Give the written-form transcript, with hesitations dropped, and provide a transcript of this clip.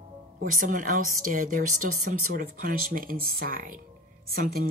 or someone else did, there was still some sort of punishment inside. Something.